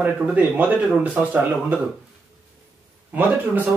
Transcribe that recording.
అనేటువంటిది మొదటి 2 సంవత్సరాల్లో ఉండదు. మొదటి 2